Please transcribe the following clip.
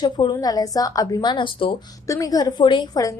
फोडून आल्याचा अभिमान असतो. तुम्ही घरफोडी.